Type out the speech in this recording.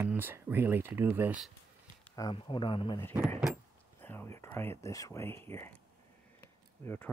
Really to do this. Hold on a minute here. Now we'll try it this way here. We'll try.